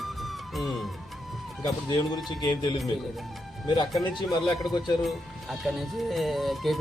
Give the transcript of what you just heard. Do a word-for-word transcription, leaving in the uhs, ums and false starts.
ఉమ్. ఇంకా అప్పుడు దేవుని గురించి ఇంకేం తెలియదు మీకు. మీరు అక్కడి నుంచి మళ్ళీ ఎక్కడికి వచ్చారు? అక్కడి నుంచి కేపీ.